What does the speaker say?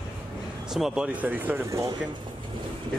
So my buddy said he started bulking.